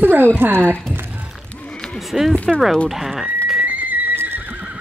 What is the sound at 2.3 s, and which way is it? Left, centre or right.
Speech, left.